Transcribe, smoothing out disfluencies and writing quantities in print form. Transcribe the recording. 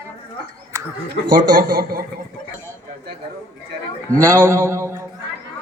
ખોટો. 9.